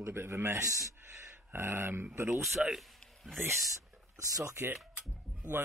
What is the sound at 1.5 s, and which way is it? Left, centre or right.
Speech, right.